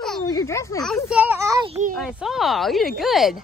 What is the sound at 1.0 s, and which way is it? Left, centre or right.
Speech, centre.